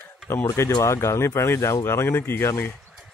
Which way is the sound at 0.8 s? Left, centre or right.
Left.